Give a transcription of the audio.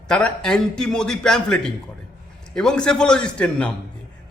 তারা অ্যান্টি মোদি প্যামফ্লেটিং করে এবং সেফোলজিস্টের নাম দিয়ে।